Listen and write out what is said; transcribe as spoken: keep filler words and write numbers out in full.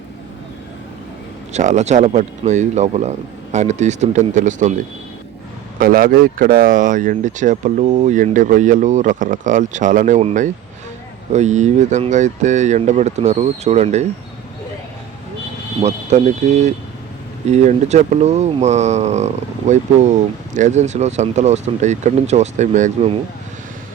చాలా చాలా పడుతున్నాయి లోపల, ఆయన తీస్తుంటే తెలుస్తుంది. అలాగే ఇక్కడ ఎండి చేపలు, ఎండి రొయ్యలు రకరకాలు చాలానే ఉన్నాయి. ఈ విధంగా అయితే ఎండబెడుతున్నారు చూడండి. మొత్తానికి ఈ ఎండు చేపలు మా వైపు ఏజెన్సీలో సంతలో వస్తుంటాయి, ఇక్కడ నుంచి వస్తాయి మ్యాక్సిమము.